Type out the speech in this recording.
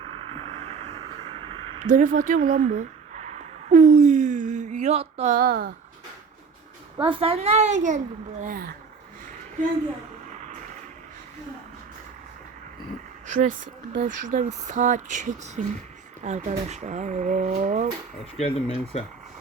Drift atıyor mu lan bu? Uy, yatta. Lan sen nereye geldin buraya? Ben geldim. Şurası, ben şurada bir sağ çekeyim arkadaşlar. Hop. Hoş geldin Melisa.